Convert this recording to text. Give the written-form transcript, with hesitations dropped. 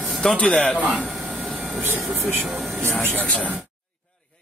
Don't do that. Come on. They're superficial. Yeah, I gotcha.